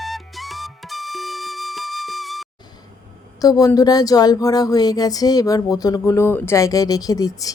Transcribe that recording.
তো বন্ধুরা, জল ভরা হয়ে গেছে, এবার বোতলগুলো জায়গায় রেখে দিচ্ছি।